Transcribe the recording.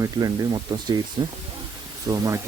మెట్లు అండి, మొత్తం స్టేర్స్. సో మనకి.